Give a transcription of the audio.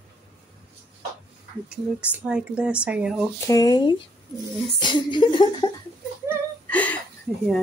It looks like this. Are you okay? Yes. Ayan.